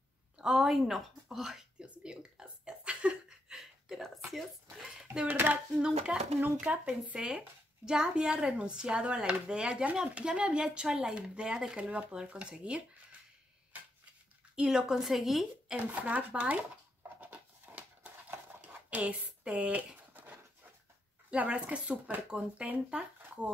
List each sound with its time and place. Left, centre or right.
0.4 s speech: centre
1.8 s a sound: centre
5.3 s speech: right
5.8 s speech: centre
7.2 s speech: centre
14.5 s speech: centre
15.7 s speech: right
17.2 s a sound: right
18.9 s speech: right
20.2 s dog: right
21.4 s speech: right